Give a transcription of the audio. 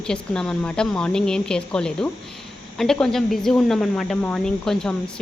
చేసుకున్నాం అనమాట. మార్నింగ్ ఏం చేసుకోలేదు, అంటే కొంచెం బిజీ ఉన్నాం అనమాట. మార్నింగ్ కొంచెం.